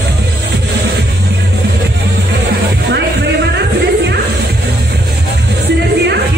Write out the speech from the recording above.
Baik, bagaimana? Sudah siap? Sudah siap?